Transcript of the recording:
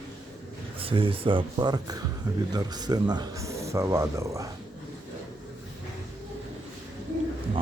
Цей зоопарк від Арсена Савадова.